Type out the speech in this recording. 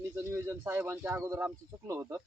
नियोजन साहेबांच्या अगोदर आमचं चुकलं होतं.